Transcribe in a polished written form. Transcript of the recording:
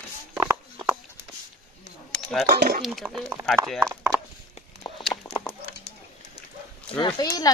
ढापै।